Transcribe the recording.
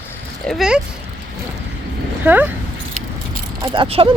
Evet. Ha? Hadi açalım.